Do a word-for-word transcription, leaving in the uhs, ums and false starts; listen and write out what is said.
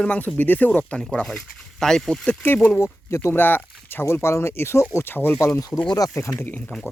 মাংস বিদেশেও রপ্তানি করা হয়। তাই প্রত্যেককেই বলবো যে তোমরা ছাগল পালনে এসো ও ছাগল পালন শুরু করো আর সেখান থেকে ইনকাম করো।